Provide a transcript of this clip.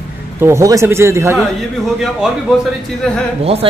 तो हो गए सभी चीज़ें दिखा के? हाँ, ये भी हो गया, और भी बहुत सारी चीजें हैं। बहुत सारी।